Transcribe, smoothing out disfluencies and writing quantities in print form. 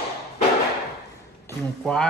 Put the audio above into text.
Aqui um quarto.